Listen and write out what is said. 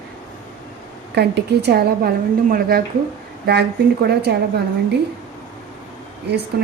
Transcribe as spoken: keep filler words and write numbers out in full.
కంటికి చాలా బలమండి మునగాకు. రాగిపిండి కూడా చాలా బలమండి. వేసుకున్న.